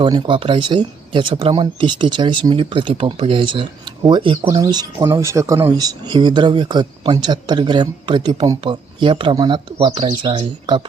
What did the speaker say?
Tonic वापरायचं आहे. याचं प्रमाण 30 ते 40 मिली प्रतिपंप घ्यायचं आहे व 19 19 19 हे विद्राव्य खत 75 ग्रॅम प्रतिपंप या प्रमाणात वापरायचं आहे. कापूस.